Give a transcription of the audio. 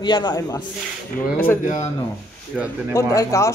Ya no hay más. Luego ya no, ya tenemos. Und